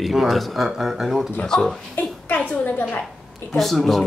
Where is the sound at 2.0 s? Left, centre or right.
Left.